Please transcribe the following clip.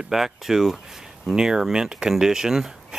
Back to near mint condition.